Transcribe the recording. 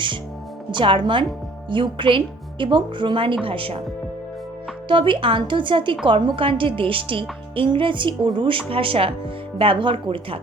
German, Ukraine এবং রোমানি ভাষা। তবে আন্তর্জাতিক কর্মকাণ্ডে দেশটি ইংরাজি ও রুশ ভাষা ব্যবহার করে থাকে।